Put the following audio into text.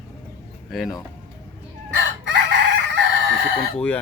Ayan o. May sipon po yan.